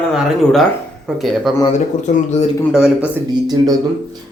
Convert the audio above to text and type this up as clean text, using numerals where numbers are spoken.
അറിഞ്ഞൂടാ. ഓക്കെ, അപ്പം അതിനെക്കുറിച്ചൊന്നും ഇതുവരെയ്ക്കും ഡെവലപ്പേഴ്സ് ഡീറ്റെയിൽഡ് ഒന്നും.